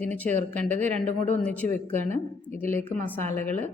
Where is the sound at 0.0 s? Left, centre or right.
Centre.